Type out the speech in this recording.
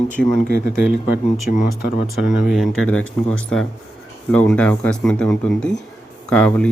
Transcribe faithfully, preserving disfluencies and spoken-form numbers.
నుంచి మనకైతే తేలికపాటి నుంచి మోస్తరు వర్షాలు అనేవి ఎంటైర్ దక్షిణ కోస్తాలో ఉండే అవకాశం అయితే ఉంటుంది. కావలి.